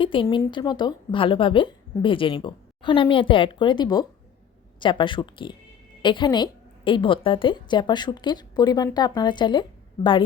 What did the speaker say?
3 মিনিটের মতো ভালোভাবে ভেজে নিব। এখন আমি এতে অ্যাড করে দিব চাপা শুটকি। এখানে এই ভর্তাতে চাপা শুটকির পরিমাণটা আপনারা চাইলে বাড়িয়ে।